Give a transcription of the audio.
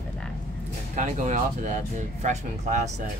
For that. Yeah, kind of going off of that, the freshman class that